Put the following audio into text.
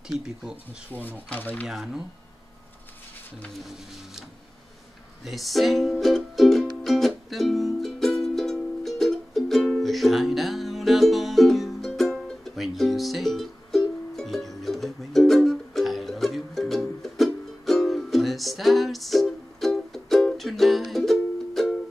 Tipico suono hawaiano. They say the moon will shine down upon you when you say you way I love you too. The stars tonight.